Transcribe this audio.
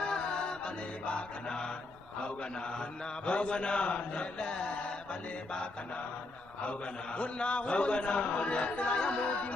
Ba le ba Kanana, Ona ho bontsha hore tsela ya Modimo.